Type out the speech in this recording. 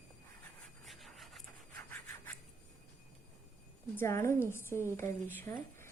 জানো নিশ্চয়ই এটার বিষয়।